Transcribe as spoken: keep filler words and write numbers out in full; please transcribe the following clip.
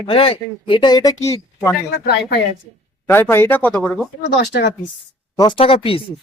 আচ্ছা, এটা এটা কি? ড্রাই ফ্রাই আছে। ড্রাই ফ্রাই, এটা কত করে গো? এগুলো দশ টাকা পিস। দশ টাকা পিস।